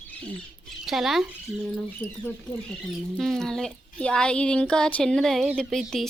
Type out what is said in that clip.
చాలా. నేను చెట్టు పట్టుకెళ్ళిపోతాను. అలాగే. ఇది ఇంకా చిన్నదే, ఇది.